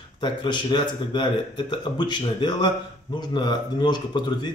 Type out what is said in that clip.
так расширяться и так далее. Это обычное дело, нужно немножко потрудиться.